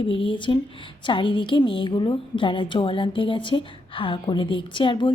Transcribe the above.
বেরিয়েছেন। চারিদিকে মেয়েগুলো যারা জল আনতে গেছে হা করে দেখছে আর।